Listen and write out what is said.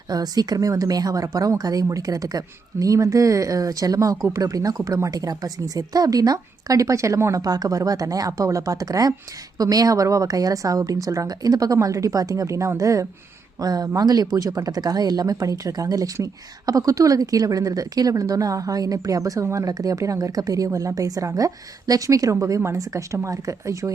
சீக்கிரமே வந்து மேகா வரப்போகிறோம் உன் கதையை முடிக்கிறதுக்கு. நீ வந்து செல்லம்மாவை கூப்பிடு அப்படின்னா கூப்பிட மாட்டேங்கிற. அப்பா நீ செத்த அப்படின்னா கண்டிப்பாக செல்லம்மா உன்னை பார்க்க வருவா தானே, அப்பா அவளை பார்த்துக்கிறேன். இப்போ மேகா வருவா, அவள் கையால் சாவு அப்படின்னு சொல்கிறாங்க. இந்த பக்கம் ஆல்ரெடி பார்த்தீங்க அப்படின்னா வந்து மாங்கல்ய பூஜை பண்ணுறதுக்காக எல்லாமே பண்ணிட்டு இருக்காங்க லக்ஷ்மி. அப்போ குத்து விளக்கு கீழே விழுந்துருது. கீழே விழுந்தோன்னே ஆஹா என்ன இப்படி அபசகமாக நடக்குது அப்படின்னு அங்கே இருக்க பெரியவங்க எல்லாம் பேசுகிறாங்க. லக்ஷ்மிக்கு ரொம்பவே மனசு கஷ்டமாக இருக்குது. ஐயோ.